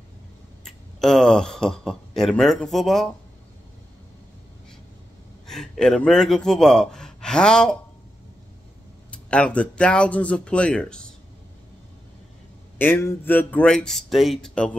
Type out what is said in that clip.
At American football? At American football, how out of the thousands of players in the great state of